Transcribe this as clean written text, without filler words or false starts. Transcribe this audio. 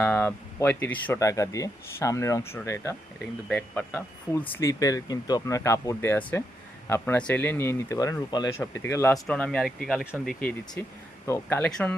3500 টাকা দিয়ে। সামনের অংশটা এটা, এটা কিন্তু ব্যাক পার্টটা ফুল স্লিপের কিন্তু আপনার কাপড় দেওয়া আছে। আপনারা চাইলে নিয়ে নিতে পারেন রূপালয় শপটি থেকে। লাস্ট ওয়ান আমি আরেকটি কালেকশন দেখিয়ে দিচ্ছি। তো কালেকশন।